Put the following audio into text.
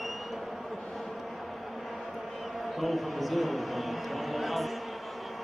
Goal for Brazil by Daniel.